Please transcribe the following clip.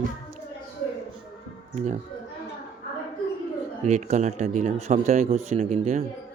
Red কালারটা দিলাম, সব জায়গায় ঘষছি না কিন্তু, হ্যাঁ।